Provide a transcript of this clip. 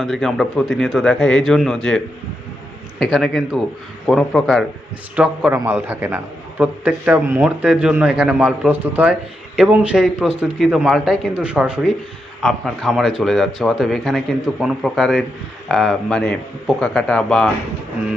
আপনাদেরকে আমরা প্রতিনিয়ত দেখাই এই জন্য যে এখানে কিন্তু কোনো প্রকার স্টক করা মাল থাকে না। প্রত্যেকটা মুহূর্তের জন্য এখানে মাল প্রস্তুত হয় এবং সেই প্রস্তুতকৃত মালটাই কিন্তু সরাসরি আপনার খামারে চলে যাচ্ছে। অতএব এখানে কিন্তু কোনো প্রকারের মানে পোকা কাটা বা।